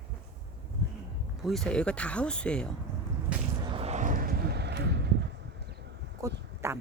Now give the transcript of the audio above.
보이세요? 여기가 다 하우스예요. 꽃담.